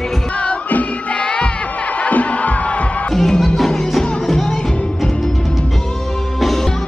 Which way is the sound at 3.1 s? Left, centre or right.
Centre.